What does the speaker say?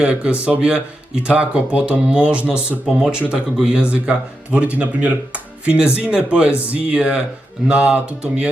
K sobie i tako potom možno s pomoću takogo języka tvoriti, na primjer, finezijne poezije na tutom.